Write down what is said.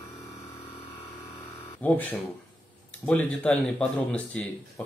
В общем, более детальные подробности по